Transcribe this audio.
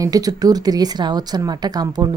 ఇంటి చుట్టూరు తిరిగేసి రావచ్చు అనమాట కాంపౌండ్.